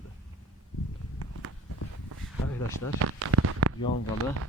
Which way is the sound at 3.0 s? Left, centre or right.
Right.